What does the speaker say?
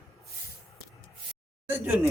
জন্য।